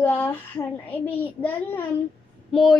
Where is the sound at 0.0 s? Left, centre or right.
Centre.